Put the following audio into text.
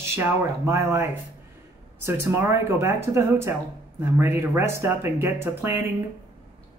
Shower of my life. So tomorrow I go back to the hotel, and I'm ready to rest up and get to planning.